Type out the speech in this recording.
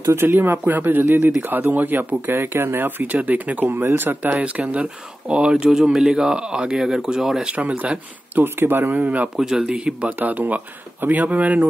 तो चलिए मैं आपको यहाँ पे जल्दी जल्दी दिखा दूंगा कि आपको क्या क्या नया फीचर देखने को मिल सकता है इसके अंदर, और जो जो मिलेगा आगे अगर कुछ और एक्स्ट्रा मिलता है तो उसके बारे में भी मैं आपको जल्दी ही बता दूंगा। अभी यहाँ पे मैंने।